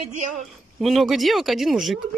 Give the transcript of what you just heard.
Много девок, один мужик.